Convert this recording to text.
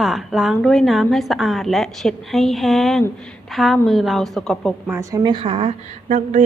ล้างด้วยน้ำให้สะอาดและเช็ดให้แห้ง ถ้ามือเราสกปรกมาใช่ไหมคะ นักเรียน